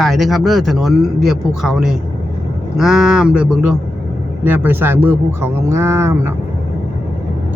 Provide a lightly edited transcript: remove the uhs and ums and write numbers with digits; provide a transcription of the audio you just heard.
ายเด้อครับเด้อถนนเลียบภูเขานี่ งามเลยเบิ่งดู เนี่ยไปซ้ายมือภูเขางามๆเนาะ